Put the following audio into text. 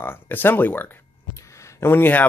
assembly work. And when you have